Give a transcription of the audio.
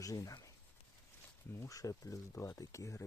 Ожинами. Ну, ще плюс два такі гриби.